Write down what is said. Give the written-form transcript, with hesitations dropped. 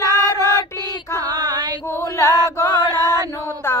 रोटी खाए गुला गोड़ा नुता।